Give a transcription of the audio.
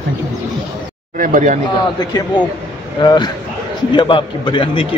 बिरयानी का। देखिए वो ये अब आपकी बिरयानी की।